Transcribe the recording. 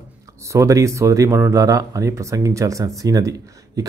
సోదరి సోదరీమణులారా అని ప్రసంగించాల్సిన సీన్ అది. ఇక.